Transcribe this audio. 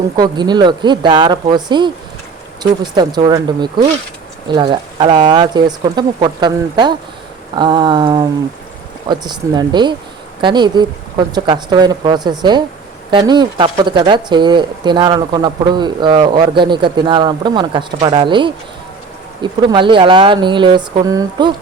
ఇంకో గిన్నెలోకి దార పోసి చూపిస్తాను చూడండి మీకు. ఇలాగ అలా చేసుకుంటే మీ పొట్టంతా వచ్చేస్తుందండి. కానీ ఇది కొంచెం కష్టమైన ప్రాసెసే, కానీ తప్పదు కదా. తినాలనుకున్నప్పుడు, ఆర్గానిక్గా తినాలన్నప్పుడు మనం కష్టపడాలి. ఇప్పుడు మళ్ళీ అలా నీళ్ళు వేసుకుంటూ.